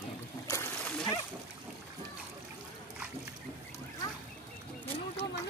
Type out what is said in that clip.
Manu tu, manu.